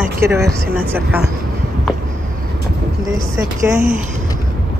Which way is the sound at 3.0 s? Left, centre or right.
Centre.